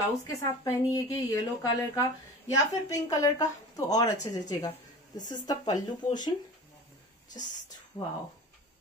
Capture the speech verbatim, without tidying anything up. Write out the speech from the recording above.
Blouse के साथ पहनिएगा yellow colour का या फिर पिंक कलर का तो और अच्छा जचेगा। This is the pallu portion, just wow.